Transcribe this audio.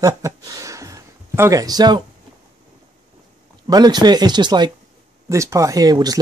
Okay, so by looks of it, it's just like this part here will just